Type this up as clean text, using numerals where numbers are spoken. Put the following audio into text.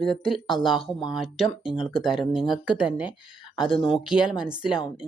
ജീവിതത്തിൽ അള്ളാഹു മാറ്റം നിങ്ങൾക്ക് തരും. നിങ്ങൾക്ക് തന്നെ അത് നോക്കിയാൽ മനസ്സിലാവും.